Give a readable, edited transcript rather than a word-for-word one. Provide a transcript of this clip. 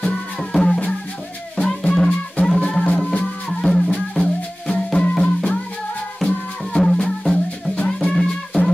(no speech)